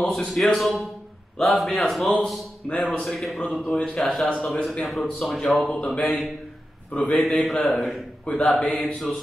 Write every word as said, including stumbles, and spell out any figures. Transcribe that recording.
Não se esqueçam, lave bem as mãos, né? Você que é produtor de cachaça, talvez você tenha produção de álcool também. Aproveita aí para cuidar bem dos seus